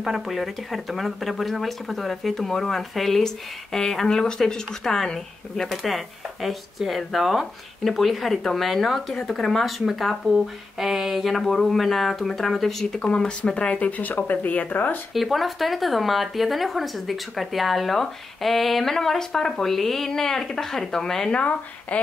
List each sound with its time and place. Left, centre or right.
0.0 s speech: centre
5.7 s speech: centre
13.0 s speech: left
15.1 s speech: centre
21.3 s speech: left